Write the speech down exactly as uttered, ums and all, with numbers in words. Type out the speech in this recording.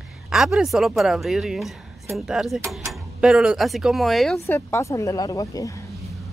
Ah, pero es solo para abrir y sentarse. Pero lo, así como ellos se pasan de largo aquí.